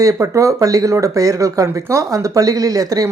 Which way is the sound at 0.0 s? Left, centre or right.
Right.